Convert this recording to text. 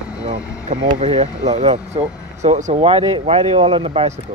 We're gonna come over here. Look, look. So why they all on the bicycle?